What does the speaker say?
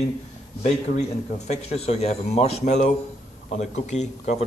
Bakery and confectionery, so you have a marshmallow on a cookie covered.